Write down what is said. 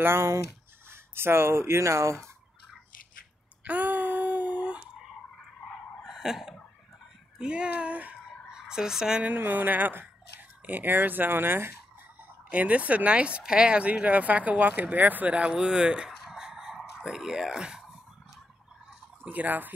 Alone. So, you know. Oh. Yeah. So the sun and the moon out in Arizona. And this is a nice path. You know, if I could walk it barefoot, I would. But yeah. Let me get off here.